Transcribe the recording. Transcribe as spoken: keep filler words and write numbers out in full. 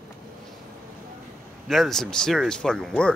That is some serious fucking work.